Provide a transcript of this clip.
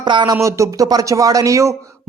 ప్రాణమును తృప్తిపరచువాడనియు.